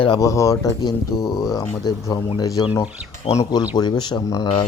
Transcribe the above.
আবহাওয়াটা কিন্তু আমাদের ভ্রমণের জন্য অনুকূল পরিবেশ। আমরা।